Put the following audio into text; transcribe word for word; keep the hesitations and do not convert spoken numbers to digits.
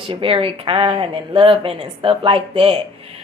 You're very kind and loving and stuff like that.